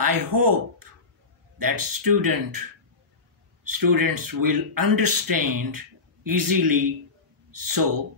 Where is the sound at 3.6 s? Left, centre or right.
Right.